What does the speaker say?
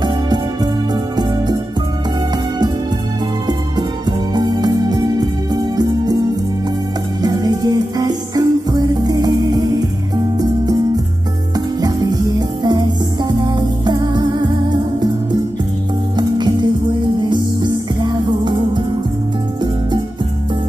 La belleza es tan fuerte, la belleza es tan alta, que te vuelve su esclavo.